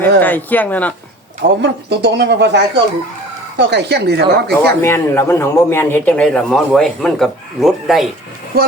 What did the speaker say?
ใกล้เคียงนั่นน่ะ เอามันตรงๆนั่นมันภาษาคือเอาใกล้เคียงดีแท้ มันใกล้เคียง ก็ว่าแม่นแล้วมันหังบ่แม่นเฮ็ดจังไดล่ะหมอรวย มันก็หลุดได้ ว่า